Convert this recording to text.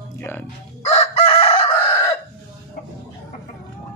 Yan.